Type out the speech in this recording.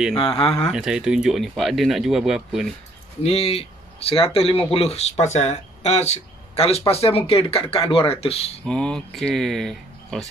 Ni. Yang saya tunjuk ni, Pak Din nak jual berapa ni? Ni 150 sepasang. Kalau sepasang mungkin dekat-dekat 200. Okey. Kalau